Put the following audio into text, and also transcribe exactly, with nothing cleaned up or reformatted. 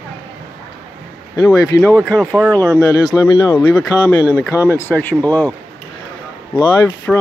Anyway, if you know what kind of fire alarm that is, let me know. Leave a comment in the comment section below. Live from